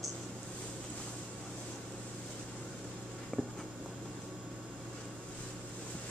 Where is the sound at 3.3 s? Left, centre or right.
Centre.